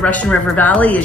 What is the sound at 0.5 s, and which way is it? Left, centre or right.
Speech, centre.